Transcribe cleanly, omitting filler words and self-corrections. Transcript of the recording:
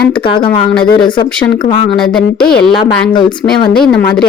கல்யாணத்துக்காக வாங்கினது, ரிசப்ஷனுக்கு வாங்கினதுன்ட்டு எல்லா பேங்கிள்ஸுமே வந்து இந்த மாதிரி.